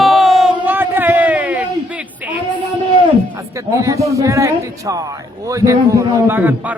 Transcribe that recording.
What a hit! Big six! আজকের দিনের সেরা একটি ছয়। ওই দেখুন, ওই বাগান পার।